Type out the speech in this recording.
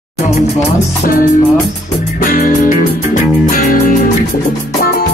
Boss, boss.